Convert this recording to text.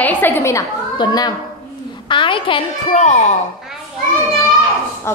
Say to me nào. Tuấn Nam. I can crawl.